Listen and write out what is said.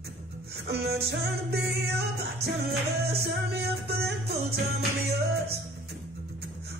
I'm not trying to be your part-time lover. Sign me up for that full-time. I'm yours.